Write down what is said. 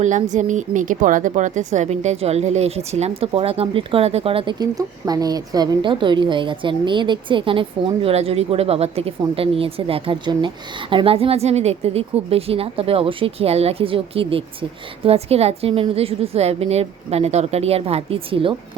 বললাম যে আমি মেয়েকে পড়াতে পড়াতে সয়াবিনটায় জল ঢেলে এসেছিলাম, তো পড়া কমপ্লিট করাতে করাতে কিন্তু মানে সয়াবিনটাও তৈরি হয়ে গেছে। আর মেয়ে দেখছে এখানে ফোন জোড়াজোড়ি করে বাবার থেকে ফোনটা নিয়েছে দেখার জন্যে। আর মাঝে মাঝে আমি দেখতে দিই, খুব বেশি না, তবে অবশ্যই খেয়াল রাখি যে ও কী দেখছে। তো আজকে রাত্রের মেনুতে শুধু সয়াবিনের মানে তরকারি আর ভাতই ছিল।